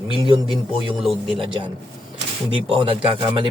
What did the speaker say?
Million din po yung load nila dyan. Hindi po ako nagkakamali.